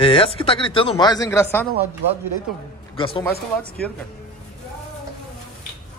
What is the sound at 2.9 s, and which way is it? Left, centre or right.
Speech, centre.